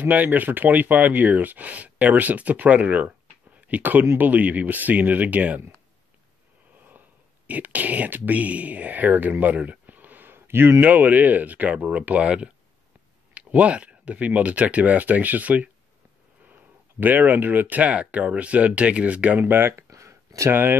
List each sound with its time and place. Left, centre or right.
0.0 s speech: right
7.4 s speech: right
17.0 s speech: right
19.4 s speech: right
19.9 s a sound: right